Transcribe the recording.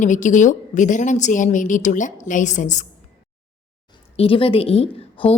വയ്ക്കുകയോ വിതരണം ചെയ്യാൻ വേണ്ടിയിട്ടുള്ള licence. 20E.